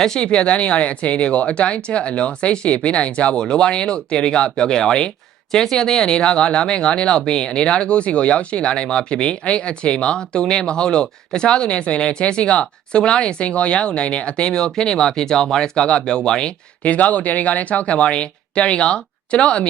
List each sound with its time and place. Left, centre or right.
0.0 s speech: centre